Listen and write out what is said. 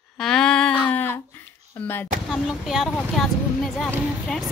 हाँ, हम लोग तैयार होके आज घूमने जा रहे हैं फ्रेंड्स।